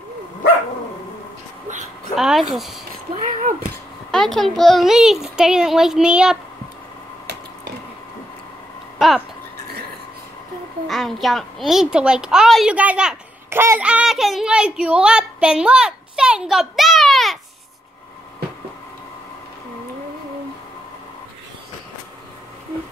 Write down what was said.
I can't believe they didn't wake me up. I don't need to wake all you guys up, 'cause I can wake you up in one single blast!